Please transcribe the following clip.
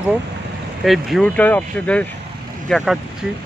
এই ভিউটা আপনাদের দেখাচ্ছি।